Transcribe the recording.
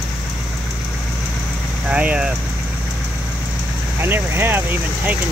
I never have even taken